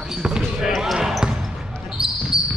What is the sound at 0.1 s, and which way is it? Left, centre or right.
Basketball bounce, centre.